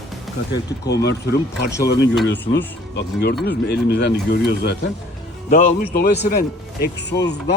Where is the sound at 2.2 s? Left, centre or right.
Left.